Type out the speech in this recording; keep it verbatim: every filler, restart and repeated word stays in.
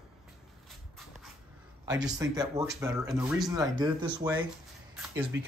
I just think that works better. And the reason that I did it this way is because